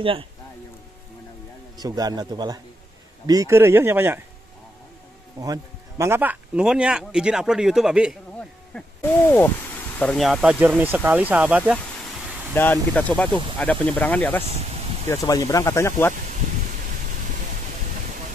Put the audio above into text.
Ya. Sugan atuh, Pak lah. Di keureuyeun nya, Pak, nya. Mohon. Mangga, Pak, nuhun ya, izin upload di YouTube abi. Oh, ternyata jernih sekali, sahabat ya. Dan kita coba tuh ada penyeberangan di atas. Kita coba nyeberang, katanya kuat.